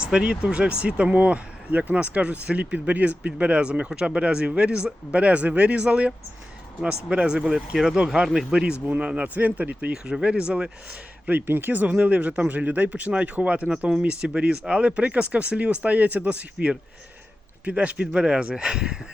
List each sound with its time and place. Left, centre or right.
0.0 s speech: centre
9.0 s speech: right
9.9 s speech: centre
11.3 s speech: right; by 18.9 s centre